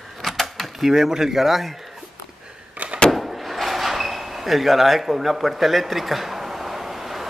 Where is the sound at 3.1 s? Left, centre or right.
Centre.